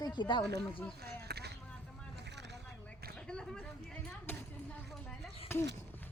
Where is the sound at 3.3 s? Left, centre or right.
Centre.